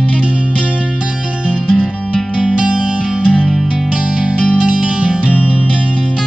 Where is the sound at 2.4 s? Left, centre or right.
Right.